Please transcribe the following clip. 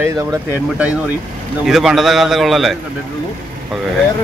നമ്മുടെ തേൻമിഠായി എന്ന് പറയും. ഇത് പണ്ടത്തെ കാലത്തെ കൊള്ളല്ലേ? കണ്ടിട്ടുള്ളൂ. ഓക്കെ. വേറെ.